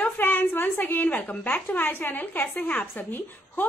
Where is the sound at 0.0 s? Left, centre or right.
Left.